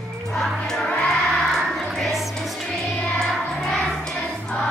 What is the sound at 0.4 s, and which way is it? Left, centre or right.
Music, centre.